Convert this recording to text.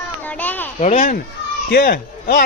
લડે હે. લડે હે ને કે?